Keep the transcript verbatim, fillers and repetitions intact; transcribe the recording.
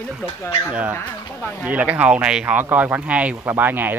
Dạ. Vậy là cái hồ này họ coi khoảng hai hoặc là ba ngày.